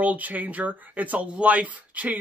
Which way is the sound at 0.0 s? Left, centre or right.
Right.